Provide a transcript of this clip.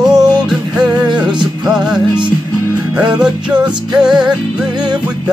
Golden hair's a prize, and I just can't live without.